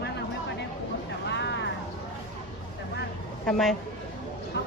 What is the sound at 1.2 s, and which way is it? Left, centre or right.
Vehicle, left.